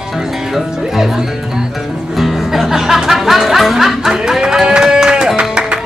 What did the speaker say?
Yeah!